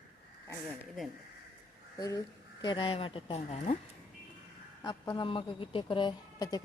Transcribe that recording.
കാണിക്കുന്നുണ്ട്. ഇതുണ്ട് ഒരു കേടായ വാട്ടർ ടാങ്കാണ്. അപ്പം നമുക്ക് കിട്ടിയ കുറേ പച്ചക്കറി.